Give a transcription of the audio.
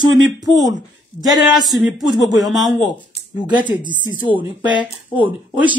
Swimming pool, general swimming pool tí gbogbo èèyàn máa ń wọ̀, you get a disease. Ò ní pẹ́ oríṣi.